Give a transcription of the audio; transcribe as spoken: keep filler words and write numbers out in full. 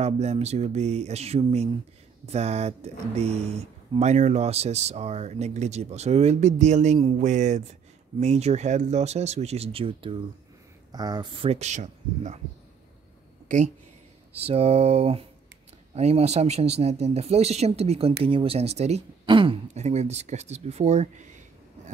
Problems, we will be assuming that the minor losses are negligible. So we will be dealing with major head losses, which is due to uh, friction. No. Okay? So, ano yung mga assumptions natin? The flow is assumed to be continuous and steady. I think we've discussed this before.